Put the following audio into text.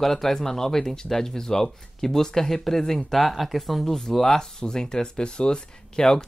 Agora traz uma nova identidade visual que busca representar a questão dos laços entre as pessoas, que é algo que